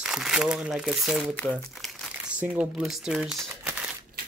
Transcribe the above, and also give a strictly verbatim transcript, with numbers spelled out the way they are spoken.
To go. And like I said, with the single blisters.